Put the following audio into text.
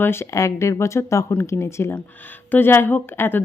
বয়স 1-1.5 বছর তখন কিনেছিলাম। তো যাই হোক, এত।